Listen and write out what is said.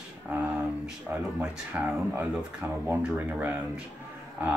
And I love my town. I love kind of wandering around.